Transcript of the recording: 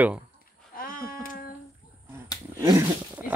Ah.